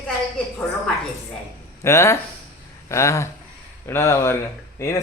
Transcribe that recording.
சொல்ல மாட்டேங்கிறாங்க. ஆ ஆ வினோதா பாருங்க, நீ என்ன.